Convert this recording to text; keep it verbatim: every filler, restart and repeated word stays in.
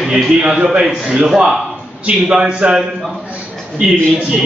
铁钉，然后就被磁化，近端深，异名极。